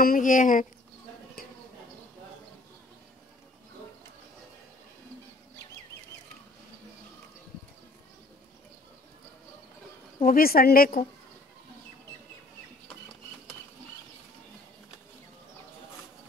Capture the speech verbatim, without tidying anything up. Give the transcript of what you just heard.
हम ये हैं, वो भी संडे को।